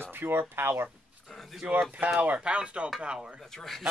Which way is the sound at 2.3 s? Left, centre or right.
Right.